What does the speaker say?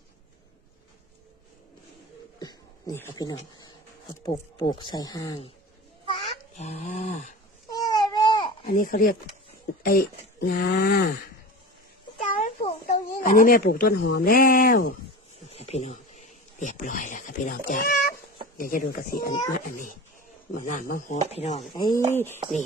นี่ค่ะพี่น้อง ปลูกใส่ห้าง จ้า นี่อะไรแม่ อันนี้เขาเรียก ไอ้งา จะไม่ปลูกตรงนี้เหรอ อันนี้แม่ปลูกต้นหอมแล้ว ค่ะพี่น้อง เรียบร้อยแล้วค่ะพี่น้องจ้า เดี๋ยวจะดูกระสีอันมาอันนี้ มาน้ำมาหอมพี่น้องไอ้นี่